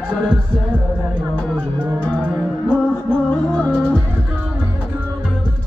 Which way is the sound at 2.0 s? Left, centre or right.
Centre.